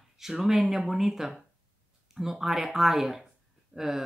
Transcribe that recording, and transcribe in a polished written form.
Și lumea e înnebunită, nu are aer.